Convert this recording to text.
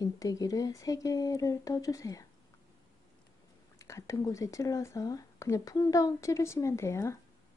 긴뜨기를 3개를 떠주세요. 같은 곳에 찔러서 그냥 풍덩 찌르시면 돼요.